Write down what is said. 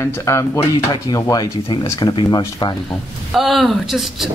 And what are you taking away, do you think, that's going to be most valuable? Oh, just